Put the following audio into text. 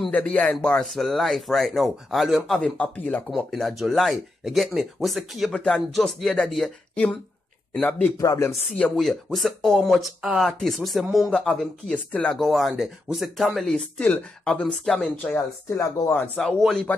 Him there behind bars for life right now. Although him have him appeal come up in a July. You get me? We see Capleton just the other day, him in a big problem, same way. We see how much artists, we see Munga have him case still a go on there. We see Tommy Lee still have him scamming trial still a go on. So a whole heap of